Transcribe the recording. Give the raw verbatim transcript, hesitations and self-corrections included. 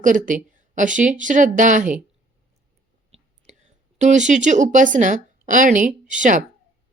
करते अशी श्रद्धा आहे. तुळशीची उपासना आणि शाप.